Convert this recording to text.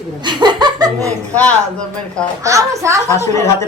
খা, জমের খা। শাশুড়ির হাতে।